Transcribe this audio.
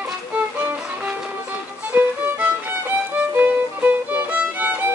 (no speech)